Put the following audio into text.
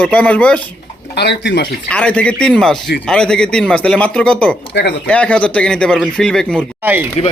কয় মাস বয়স? 2.5-3 মাস হচ্ছে। 2.5 থেকে 3 মাস। জি। 2.5 থেকে 3 মাস, তাহলে মাত্র কত? 1000 টাকা। 1000 টাকা নিতে পারবেন ফিলব্যাক মুরগি। ভাই।